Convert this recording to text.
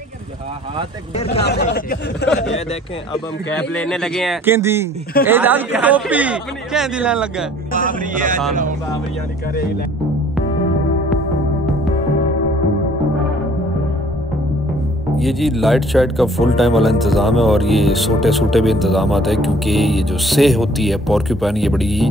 ये देखें, अब हम कैप लेने लगे हैं। कहंदी ए दास टोपी कहंदी लेन लगा। ये जी लाइट शाइट का फुल टाइम वाला इंतज़ाम है और ये सोटे सोटे भी इंतज़ाम आता है क्योंकि ये जो से होती है पोर्क्यूपाइन ये बड़ी।